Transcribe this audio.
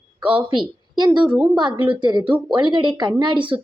Coffee ಎಂದು room ಬಾಗಿಲು ತೆರೆದು ಒಳಗಡೆ ಕಣ್ಣಾಡಿಸುತ್ತಾ.